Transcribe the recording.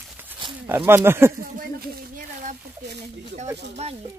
Armando. Fue bueno que viniera, ¿verdad? Porque necesitaba su baño.